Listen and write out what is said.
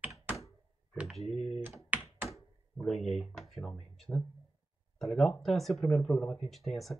Perdi, ganhei finalmente, né? Tá legal? Então esse é o primeiro programa que a gente tem essa